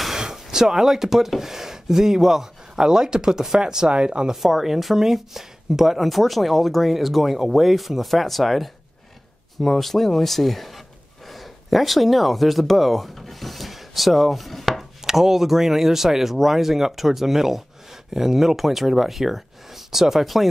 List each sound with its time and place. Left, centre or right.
0.1 s a sound: centre
1.4 s speech: centre; by 4.3 s right
4.3 s speech: centre
6.0 s speech: centre
11.2 s a sound: centre
15.0 s speech: centre